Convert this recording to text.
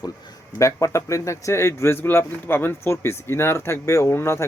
Full back পার্টটা plane থাকছে। এই ড্রেসগুলো আপনি কিন্তু পাবেন 4 পিস, ইনার থাকবে, ওড়না থাকবে।